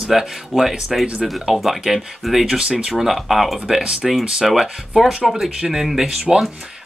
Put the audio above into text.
The later stages of that game, they just seem to run out of a bit of steam. So for a score prediction in this one,